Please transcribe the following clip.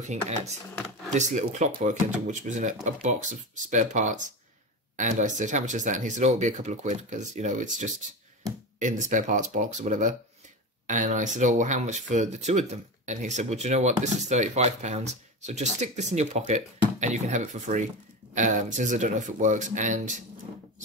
Looking at this little clockwork engine, which was in a box of spare parts, and I said, how much is that? And he said, oh, it'll be a couple of quid, because, you know, it's just in the spare parts box or whatever. And I said, oh, well, how much for the two of them? And he said, well, do you know what? This is £35, so just stick this in your pocket and you can have it for free, since I don't know if it works. And